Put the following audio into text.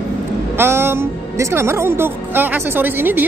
Disclaimer untuk aksesoris ini dia